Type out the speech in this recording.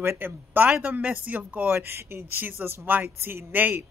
And by the mercy of God, in Jesus' mighty name.